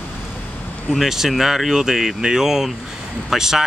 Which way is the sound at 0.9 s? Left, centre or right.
Centre.